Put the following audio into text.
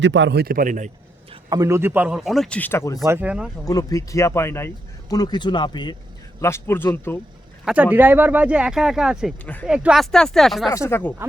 নদী পার হইতে পারি নাই। আমি নদী পার হওয়ার অনেক চেষ্টা করেছি, ভয় পেও না, কোনো খিয়া পাই নাই, কোনো কিছু না পেয়ে লাস্ট পর্যন্ত। আচ্ছা, ড্রাইভার ভাই যে একা একা আছে, একটু আস্তে আস্তে আসেন। আস্তে আস্তে থাকো।